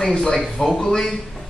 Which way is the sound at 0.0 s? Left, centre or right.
Left.